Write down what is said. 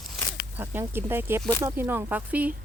ผักยังกินได้เก็บเบิดเนาะพี่น้องผักฟรี